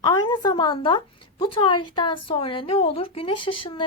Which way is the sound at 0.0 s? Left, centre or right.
Centre.